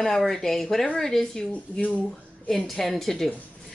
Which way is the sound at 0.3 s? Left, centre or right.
Centre.